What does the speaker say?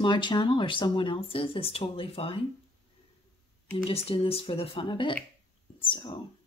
My channel or someone else's is totally fine. I'm just in this for the fun of it. So.